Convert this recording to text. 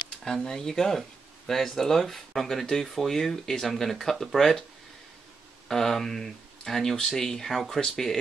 And there you go. There's the loaf. What I'm going to do for you is I'm going to cut the bread, and you'll see how crispy it